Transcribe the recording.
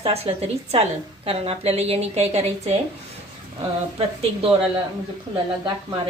असला तरी चालेल, कारण आपल्याला यांनी काय करायचं आहे, प्रत्येक दोराला म्हणजे फुलाला गाठ मारायची.